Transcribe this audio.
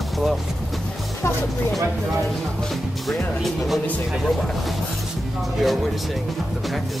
Hello. Brianna has been witnessing the robot. We are witnessing the practice.